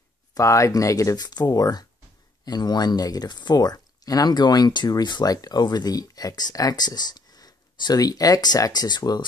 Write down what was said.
5, negative 4, and 1, negative 4. And I'm going to reflect over the x-axis. So the x-axis will